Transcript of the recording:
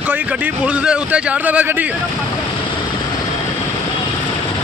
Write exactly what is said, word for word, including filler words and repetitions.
کوئی گڈی پولیس دے اتے چڑھ دیوے گڈی۔